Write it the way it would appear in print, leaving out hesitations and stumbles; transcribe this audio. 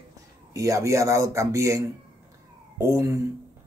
Y había dado también un